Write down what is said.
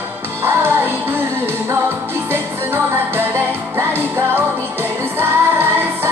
淡いブルーの季節の中で何かを見てる。サライ。